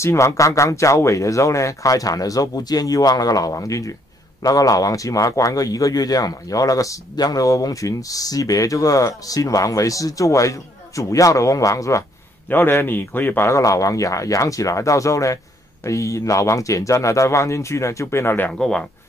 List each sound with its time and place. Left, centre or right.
0.0 s a man's voice: left
12.4 s speech: left
13.5 s speech: left
18.5 s speech: centre